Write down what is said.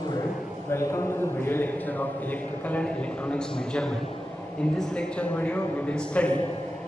Welcome to the video lecture of Electrical and Electronics Measurement. In this lecture video, we will study